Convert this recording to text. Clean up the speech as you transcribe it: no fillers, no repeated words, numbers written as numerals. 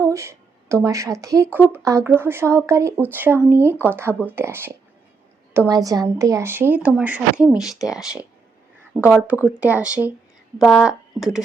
তোমার সাথে খুব আগ্রহ সহকারে উৎসাহ নিয়ে কথা বলতে আসে, তোমায় জানতে আসে, তোমার সাথে মিশতে আসে, গল্প করতে আসে বা দুটো।